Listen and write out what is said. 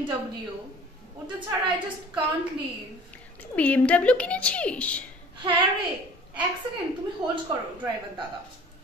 BMW, ওটা ছাড়া I just can't live. তুই BMW কিনেছিস? হ্যাঁ রে, এক সেকেন্ড, তুমি হোল্ড করো ড্রাইভার দাদা।